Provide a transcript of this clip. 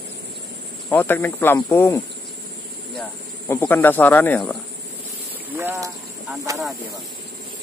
Oh, teknik pelampung. Ya. Oh, bukan dasaran ya, Pak? Dia antara dia, Bang.